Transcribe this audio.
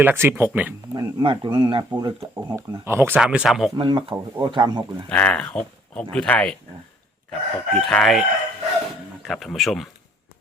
หลัก10 6เนี่ย มันมาตัวนึงนะปูเลยเอาหกนะ เอา63หรือ36 มันมาเขาโอ้36นะ หกหกอยู่ท้ายครับหกอยู่ท้ายครับท่านผู้ชม